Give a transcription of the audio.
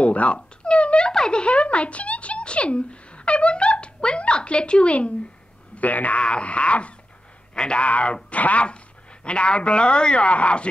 Out. No, no, by the hair of my chinny chin chin. I will not, will not let you in. Then I'll huff, and I'll puff, and I'll blow your house.